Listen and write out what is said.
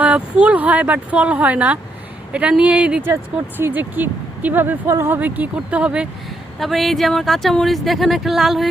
ফুল হয় বাট ফল হয় না। এটা নিয়েই রিসার্চ করছি যে কিভাবে ফল হবে, কি করতে হবে। তারপরে এই যে আমার কাঁচামরিচ দেখেন একটা লাল হয়ে।